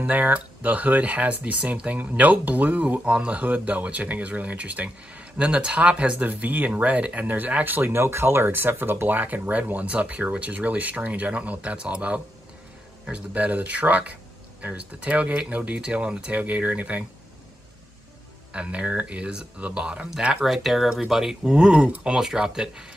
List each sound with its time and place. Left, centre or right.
0.0 s speech: centre
18.5 s speech: centre